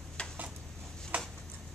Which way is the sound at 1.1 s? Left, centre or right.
Right.